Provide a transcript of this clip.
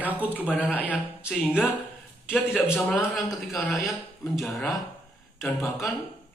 Takut kepada rakyat, sehingga dia tidak bisa melarang ketika rakyat menjarah dan bahkan